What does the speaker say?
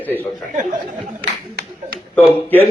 এই সরকার। তো।